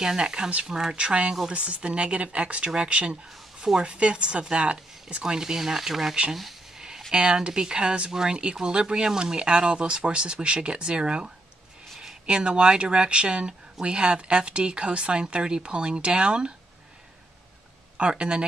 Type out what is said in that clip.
Again, that comes from our triangle. This is the negative x direction. 4/5 of that is going to be in that direction. And because we're in equilibrium, when we add all those forces, we should get 0. In the y direction, we have FD cosine 30 pulling down, or in the